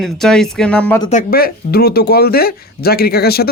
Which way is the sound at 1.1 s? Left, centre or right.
Left.